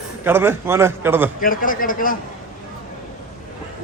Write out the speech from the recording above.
കിടന്ന് മോനെ, കിടന്ന്. കിടക്കട കിടക്കട.